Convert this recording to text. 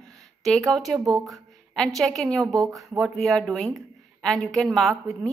Take out your book and check in your book what we are doing, and you can mark with me.